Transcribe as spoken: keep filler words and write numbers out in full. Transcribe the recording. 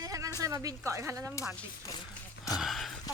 มันเคยมาบินเกาะอีกคันแล้วน้ำหวานติดถุง